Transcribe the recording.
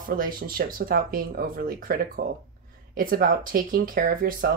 Relationships without being overly critical. It's about taking care of yourself.